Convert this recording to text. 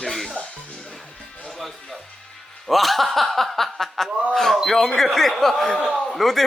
여기. 와. 명금이 로드.